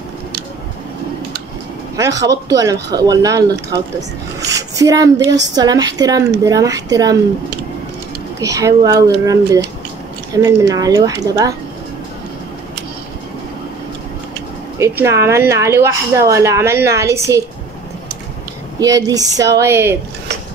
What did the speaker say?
أنا خبطت ولا أنا اللي اتخبطت؟ بس في ramp يا اسطى، لمحت ramp، لمحت ramp. Okay حلو اوي ال ramp ده. نعمل من عليه واحدة بقى. إحنا عملنا عليه واحدة ولا عملنا عليه ست؟ يا دي السواد.